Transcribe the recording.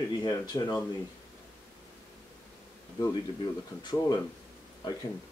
Here and turn on the ability to be able to control him, I can